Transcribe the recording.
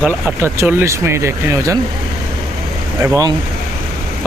সকাল 8টা 40 মিনিট একটি নৌযান এবং।